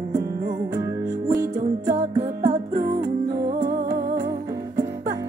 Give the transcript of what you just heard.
No, we don't talk about Bruno. But